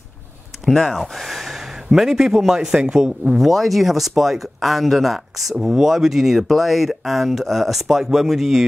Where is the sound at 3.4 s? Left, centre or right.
Centre.